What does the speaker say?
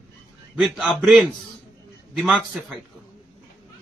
With our brains, दिमाग से fight करो।